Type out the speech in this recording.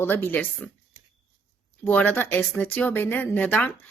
Olabilirsin. Bu arada esnetiyor beni. Neden?